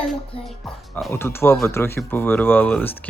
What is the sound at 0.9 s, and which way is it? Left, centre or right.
Speech, centre.